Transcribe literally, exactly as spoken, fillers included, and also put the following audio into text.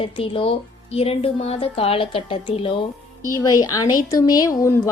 இரண்டு மாத காலகட்டத்திலோ இவை அனைத்துமே உன்.